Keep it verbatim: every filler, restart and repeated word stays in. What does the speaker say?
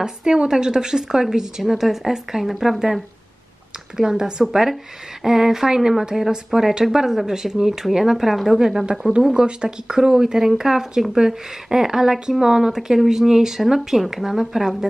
Z tyłu, także to wszystko, jak widzicie, no to jest S K i naprawdę wygląda super. E, fajny ma tutaj rozporeczek, bardzo dobrze się w niej czuję, naprawdę uwielbiam taką długość, taki krój, te rękawki jakby e, a la kimono, takie luźniejsze, no piękna, naprawdę.